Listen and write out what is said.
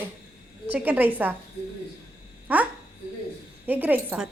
Chicken ரைஸா? ஆ, egg ரைஸா?